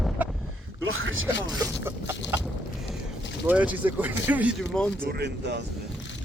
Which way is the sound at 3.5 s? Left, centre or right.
Right.